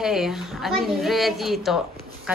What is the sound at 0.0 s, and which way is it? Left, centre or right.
A woman's voice, centre.